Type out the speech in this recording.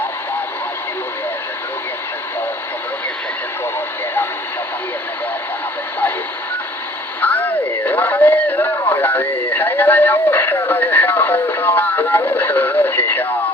Tak, właśnie mówię, że co drugie, trzecie słowo odbieram. Czasami jednego F nawet pali. A widzisz, no to nieźle, Bogdan, widzisz, a ja na łuszcze będziesz miał to jutro na luz rzucić, o.